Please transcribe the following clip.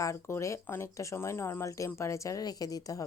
বার করে অনেকটা সময় নর্মাল টেম্পারেচারে রেখে দিতে হবে।